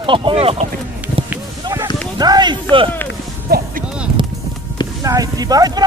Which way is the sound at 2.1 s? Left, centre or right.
Centre.